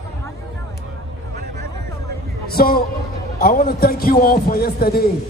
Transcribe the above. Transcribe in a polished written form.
So I want to thank you all for yesterday.